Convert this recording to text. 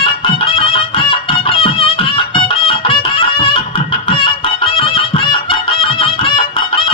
(no speech)